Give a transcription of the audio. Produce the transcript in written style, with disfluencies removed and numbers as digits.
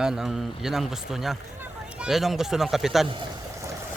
Yan ang gusto niya. Yan ang gusto ng kapitan.